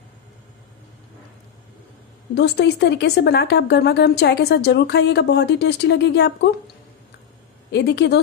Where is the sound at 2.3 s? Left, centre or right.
Left.